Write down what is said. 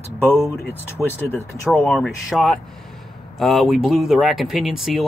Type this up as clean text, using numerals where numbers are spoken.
It's bowed, it's twisted, the control arm is shot. We blew the rack and pinion seal.